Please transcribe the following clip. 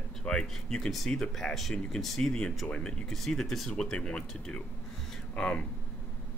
Like, you can see the passion, you can see the enjoyment, you can see that this is what they want to do.